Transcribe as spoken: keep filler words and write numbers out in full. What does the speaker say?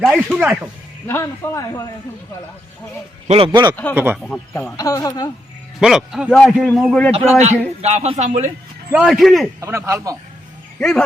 গাড়ী চলাই। নহয়, নচলাই, এখন এখন ঘৰলৈ আহক, আহক, বলক বলক ককা। আহক, আহক, আহক। বলক। কিয় আহিছিলি মোৰ ঘৰলৈ? কিয় আহিছিলি? গাঁওখন চাম বুলি। কিয় আহিছিলি? আপোনাক ভাল পাওঁ। এই।